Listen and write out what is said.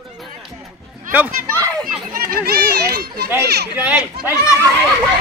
Kamu.